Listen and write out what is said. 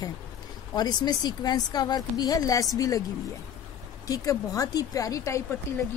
है। और इसमें सीक्वेंस का वर्क भी है, लेस भी लगी हुई है, ठीक है। बहुत ही प्यारी टाई पट्टी लगी।